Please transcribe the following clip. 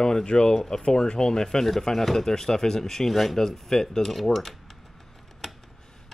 I want to drill a 4-inch hole in my fender to find out that their stuff isn't machined right and doesn't fit, doesn't work.